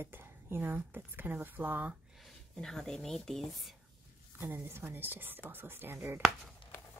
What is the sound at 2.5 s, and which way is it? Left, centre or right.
Speech, centre.